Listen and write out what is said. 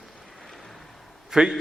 Fy.